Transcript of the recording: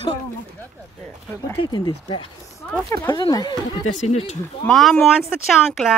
We're taking this back. Go ahead, put it in there. Look at this in there too. Mom wants the chancla.